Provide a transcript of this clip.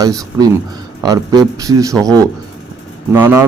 Ice cream আর Pepsi সহ নানা।